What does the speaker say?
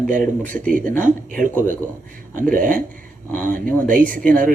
ಒಂದೆರಡು ಮೂರು ಸತಿ ಇದನ್ನು ಹೇಳ್ಕೋಬೇಕು. ಅಂದರೆ ನೀವು ಒಂದು 5 ಸತಿ ಏನಾದ್ರು.